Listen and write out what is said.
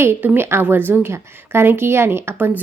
ते तुम्ही आवर्जून घ्या, कारण की याने आपण.